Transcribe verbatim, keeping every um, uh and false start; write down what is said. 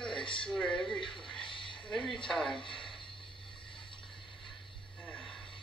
I swear every, every time.